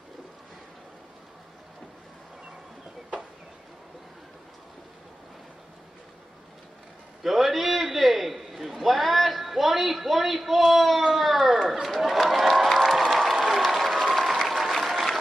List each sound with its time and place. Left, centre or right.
7.2 s a sound: centre
12.0 s crowd: centre
13.5 s applause: centre